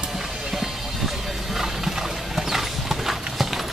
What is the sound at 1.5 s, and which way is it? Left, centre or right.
Clip-clop, centre.